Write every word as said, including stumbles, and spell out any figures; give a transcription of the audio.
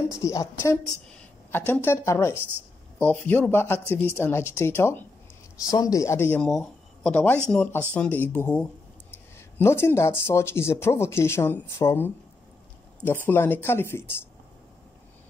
The attempt, attempted arrest of Yoruba activist and agitator Sunday Adeyemo, otherwise known as Sunday Igboho, noting that such is a provocation from the Fulani Caliphate.